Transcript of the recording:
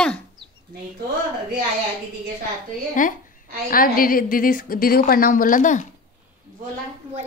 नहीं तो अभी आया दीदी के साथ तो ये हैं? आप दीदी को प्रणाम बोला था? बोला।